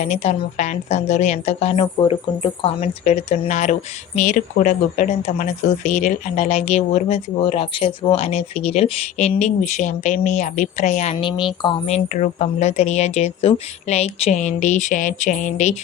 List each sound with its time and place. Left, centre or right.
0.0 s a woman's voice: left